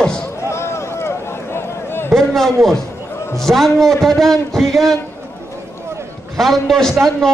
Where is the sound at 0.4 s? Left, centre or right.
Left.